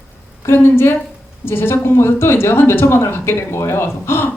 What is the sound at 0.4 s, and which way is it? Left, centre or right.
Speech, left.